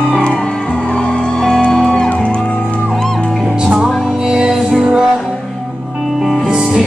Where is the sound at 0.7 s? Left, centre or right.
Left.